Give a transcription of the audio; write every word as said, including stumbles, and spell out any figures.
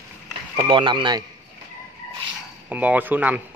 Con bo năm này, con bo số năm.